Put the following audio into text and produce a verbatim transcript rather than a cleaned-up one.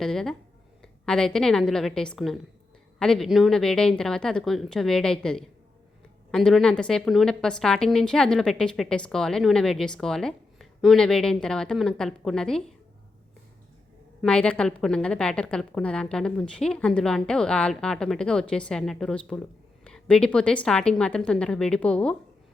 ఉంటుంది కదా, అదైతే నేను అందులో పెట్టేసుకున్నాను. అది నూనె వేడైన తర్వాత అది కొంచెం వేడవుతుంది. అందులోనే అంతసేపు నూనె స్టార్టింగ్ నుంచి అందులో పెట్టేసి పెట్టేసుకోవాలి. నూనె వేడి చేసుకోవాలి. నూనె వేడైన తర్వాత మనం కలుపుకున్నది మైదా కలుపుకున్నాం కదా, బ్యాటర్ కలుపుకున్న దాంట్లోనే ముంచి అందులో అంటే ఆటోమేటిక్గా వచ్చేసాయి అన్నట్టు రోజ్ పూలు. విడిపోతే స్టార్టింగ్ మాత్రం తొందరగా విడిపోవు.